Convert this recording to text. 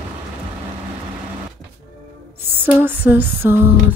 So.